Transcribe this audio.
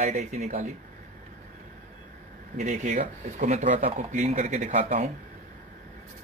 Light ऐसी निकाली, ये देखिएगा। इसको मैं थोड़ा सा आपको क्लीन करके दिखाता हूँ।